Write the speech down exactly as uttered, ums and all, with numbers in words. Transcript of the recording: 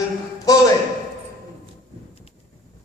Pull it.